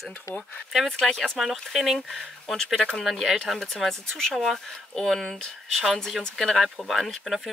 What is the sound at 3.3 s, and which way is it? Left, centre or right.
Speech, centre.